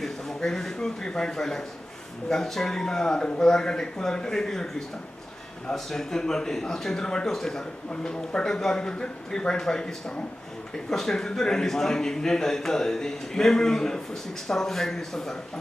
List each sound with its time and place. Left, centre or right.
0.0 s speech: centre